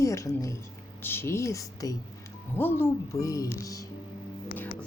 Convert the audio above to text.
Мирний, чистий, голубий.